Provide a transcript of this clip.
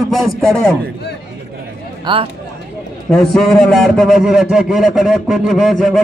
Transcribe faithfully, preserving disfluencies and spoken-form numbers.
Boys Kadayam. ஆ. சீக்கிரம் அடுத்த match ரச்சா கீழே கடையம் குஞ்சு பாய்ஸ்.